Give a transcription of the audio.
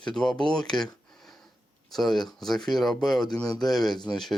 Ці два блоки. Це Зафіра Б 1.9, значить.